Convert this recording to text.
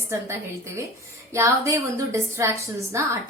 ಅಂತ ಹೇಳ್ತೀವಿ. ಯಾವುದೇ ಒಂದು ಡಿಸ್ಟ್ರಾಕ್ಷನ್ಸ್ ನ ಆ.